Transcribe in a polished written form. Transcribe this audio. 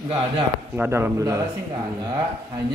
Nggak ada. Nggak ada, alhamdulillah. Kendala sih nggak ada, hanya.